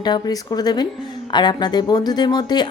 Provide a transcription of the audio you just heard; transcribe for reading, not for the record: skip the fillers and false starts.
Press করে দেবেন আর আপনাদের বন্ধুদের মধ্যে।